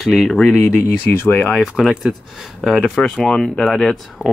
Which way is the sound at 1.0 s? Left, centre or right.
Left.